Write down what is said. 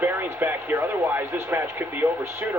Bearings back here. Otherwise, this match could be over sooner.